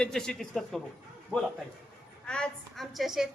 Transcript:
त्यांच्याशी डिस्कस करू. बोला ताई. आज आमच्या शेत.